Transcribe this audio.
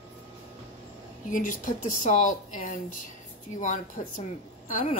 You can just put the salt, and if you want to put some, I don't know.